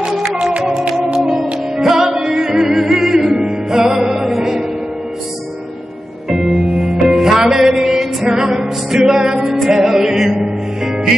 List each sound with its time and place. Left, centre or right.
0.4 s music: right; by 4.5 s centre
6.2 s music: centre
7.5 s a sound: centre
8.3 s music: centre